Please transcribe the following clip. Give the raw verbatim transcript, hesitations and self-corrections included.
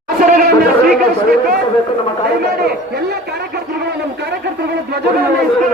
ಆಸನಗಳನ್ನ ಸ್ವೀಕರಿಸಬೇಕು. ದಯಮಾಡಿ ಎಲ್ಲ ಕಾರ್ಯಕರ್ತರುಗಳು, ನಮ್ಮ ಕಾರ್ಯಕರ್ತರುಗಳು ಧ್ವಜಗಳನ್ನ.